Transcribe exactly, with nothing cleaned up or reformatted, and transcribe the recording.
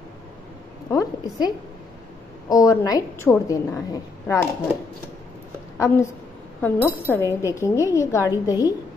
और इसे ओवरनाइट छोड़ देना है, रात भर। अब हम लोग सवेरे देखेंगे ये गाढ़ी दही।